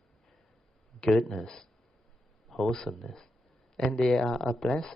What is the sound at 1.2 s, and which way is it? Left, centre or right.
Speech, centre.